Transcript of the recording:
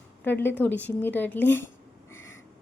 रडले थोडीशी, मी रडले.